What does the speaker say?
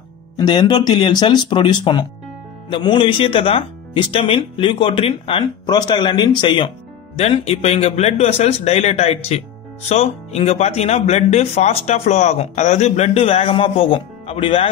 இந்த endothelial cells produce பண்ணும். இந்த மூணு விஷயத்தை தான் ஹிஸ்டமின், லியூகோட்ரின் அண்ட் புரோஸ்டாகிளாண்டின் செய்யும். தென் இப்போ இங்கே blood vessels dilate ஆயிடுச்சு. ஸோ இங்கே பார்த்தீங்கன்னா பிளட்டு ஃபாஸ்ட்டாக ஃப்ளோ ஆகும், அதாவது பிளட்டு வேகமாக போகும். அப்படி.